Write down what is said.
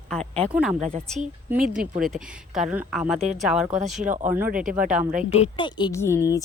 আর এখন আমরা যাচ্ছি মেদিনীপুরেতে, কারণ আমাদের যাওয়ার কথা ছিল অন্য ডেটে, বাট আমরা ডেটটা এগিয়ে নিয়েছি।